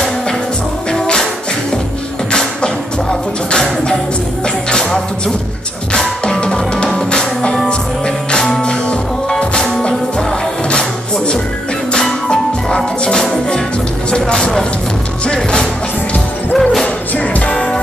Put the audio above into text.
5 for 2. 5 for 2. 5 for 2. 5 for 2. Check it out, y'all. Yeah. Woo. Yeah.